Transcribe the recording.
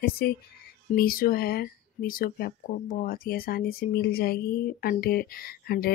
ऐसे मीशो है, मीशो पे आपको बहुत ही आसानी से मिल जाएगी। 100।